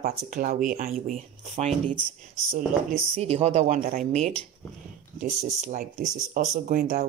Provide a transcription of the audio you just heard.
Particular way, and you will find it so lovely. See the other one that I made. This is also going that